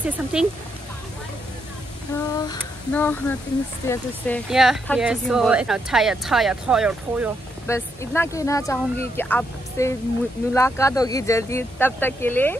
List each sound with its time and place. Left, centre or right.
0.0 s speech: centre
2.3 s speech: centre
4.5 s speech: centre
7.6 s speech: centre